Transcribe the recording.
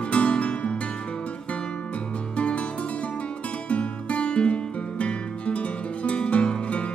(no speech)